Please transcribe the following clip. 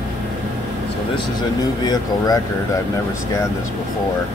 So this is a new vehicle record. I've never scanned this before.